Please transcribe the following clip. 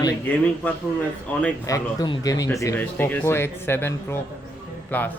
মানে gaming performance অনেক ভালো। একদম gaming set, Poco X7 Pro Plus।